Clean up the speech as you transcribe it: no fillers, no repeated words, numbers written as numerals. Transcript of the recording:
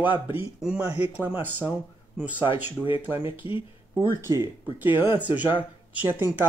Abri uma reclamação no site do Reclame Aqui. Por quê? Porque antes eu já tinha tentado.